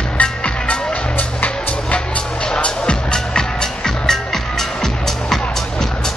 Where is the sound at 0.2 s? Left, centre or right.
Left.